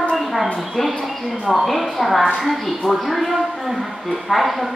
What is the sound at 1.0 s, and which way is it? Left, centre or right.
Speech, centre.